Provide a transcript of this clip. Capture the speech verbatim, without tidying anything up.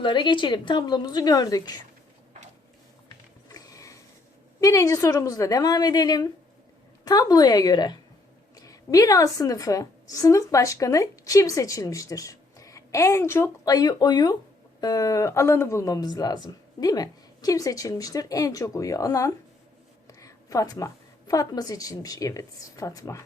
Geçelim. Tablomuzu gördük. Birinci sorumuzla devam edelim. Tabloya göre bir A sınıfı sınıf başkanı kim seçilmiştir? En çok ayı oyu e, alanı bulmamız lazım. Değil mi? Kim seçilmiştir? En çok oyu alan Fatma. Fatma seçilmiş. Evet, Fatma.